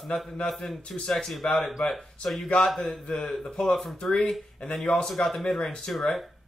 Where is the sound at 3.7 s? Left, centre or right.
Centre.